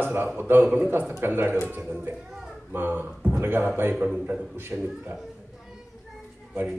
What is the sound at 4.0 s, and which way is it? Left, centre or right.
Speech, centre.